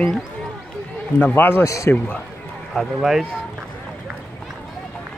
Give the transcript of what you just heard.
नवाजिश से हुआ, अदरवाइज।